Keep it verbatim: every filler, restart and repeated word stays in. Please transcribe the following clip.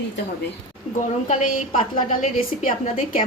দিতে হবে। গরমকালে এই পাতলা ডালের রেসিপি আপনাদের কেমন?